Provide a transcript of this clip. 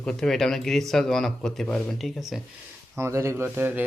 করতে হবে। এটা আপনার grid charge on of করতে পারবেন, ঠিক আছে। আমাদের রেগুলেটরের।